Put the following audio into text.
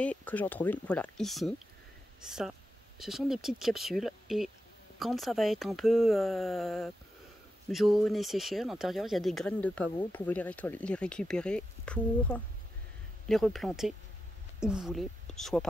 Et que j'en trouve une, voilà, ici, ça, ce sont des petites capsules et quand ça va être un peu jaune et séché, à l'intérieur il y a des graines de pavot, vous pouvez les récupérer pour les replanter où vous voulez, soit par